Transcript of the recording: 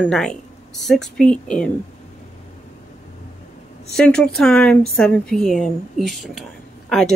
Night, 6 p.m. Central Time, 7 p.m. Eastern Time. I